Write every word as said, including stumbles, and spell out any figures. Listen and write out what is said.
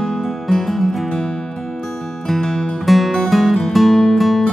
(no speech)